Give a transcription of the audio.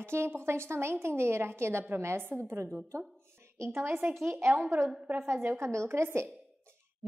Aqui é importante também entender a hierarquia da promessa do produto. Então esse aqui é um produto para fazer o cabelo crescer.